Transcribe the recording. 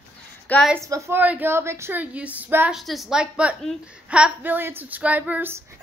Guys, before I go, make sure you smash this like button, 500,000 subscribers.